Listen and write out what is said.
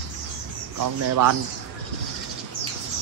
Con Nepal.